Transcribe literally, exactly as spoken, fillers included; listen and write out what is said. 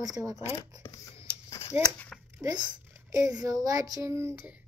Supposed to look like. This, this is the Legend.